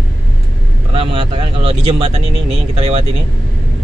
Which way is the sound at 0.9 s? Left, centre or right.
Right.